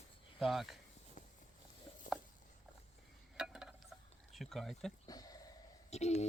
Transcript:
Так. Чекайте.